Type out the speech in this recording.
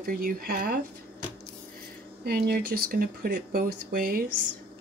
You have, and you're just going to put it both ways.